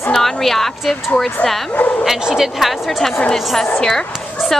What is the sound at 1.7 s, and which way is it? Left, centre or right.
Speech, left.